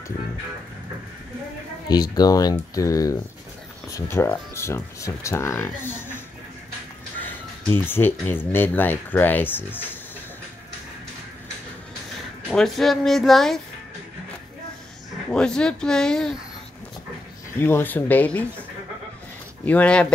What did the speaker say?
He's going through some times. He's hitting his midlife crisis. What's up, midlife? What's up, player? You want some babies? You want to have